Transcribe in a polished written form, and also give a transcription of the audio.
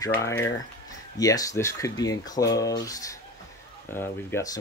Dryer. Yes, this could be enclosed. We've got some